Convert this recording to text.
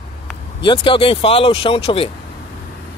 E antes que alguém fala, o chão, deixa eu ver.